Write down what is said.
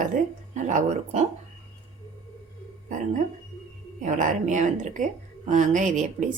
அது நல்லாவும் இருக்கும். பாருங்கள் எவ்வளோ அருமையாக வந்திருக்கு. வாங்க இது எப்படி